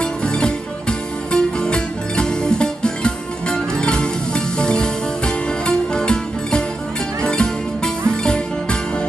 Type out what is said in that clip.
(no speech)